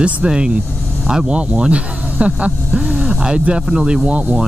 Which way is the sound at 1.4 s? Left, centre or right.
Right.